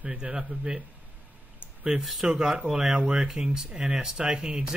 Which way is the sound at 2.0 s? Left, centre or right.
Centre.